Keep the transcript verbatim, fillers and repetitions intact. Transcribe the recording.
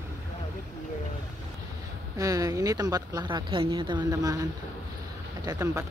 Eh, ini tempat olahraganya teman-teman. Ada tempat.